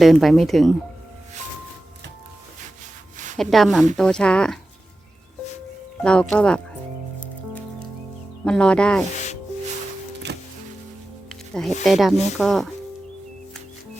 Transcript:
เดินไปไม่ถึง เห็ดดำอ่ะมันโตช้า เราก็แบบ มันรอได้ แต่เห็ดไตดำนี่ก็